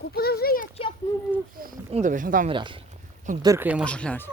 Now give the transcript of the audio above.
Ну подожди, я чекну мусор. Ну дивись, ну там вряд ли. Тут дирка, я можу глянути.